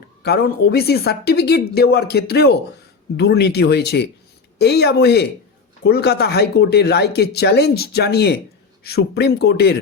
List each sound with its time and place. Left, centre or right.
0.2 s speech: left